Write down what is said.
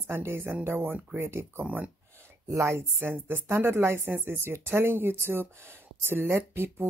And there is another one, Creative Commons license. The standard license is you're telling YouTube to let people